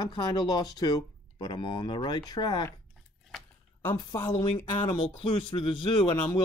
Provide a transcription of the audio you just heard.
I'm kind of lost too, but I'm on the right track. I'm following animal clues through the zoo, and I'm